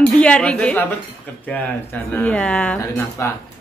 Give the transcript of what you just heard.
Biar iki. Selamat bekerja di sana. Iya. Cari nafkah.